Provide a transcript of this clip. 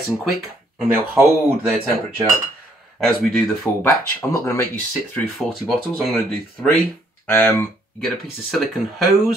And quick, and they'll hold their temperature as we do the full batch. I'm not going to make you sit through 40 bottles. I'm going to do 3. You get a piece of silicone hose.